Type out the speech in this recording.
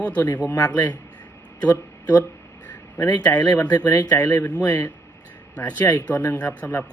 ตัวนี้ผมมักเลย จดไว้ในใจเลยบันทึกไว้ในใจเลยเป็นมวย น่าเชื่ออีกตัวหนึ่งครับสำหรับ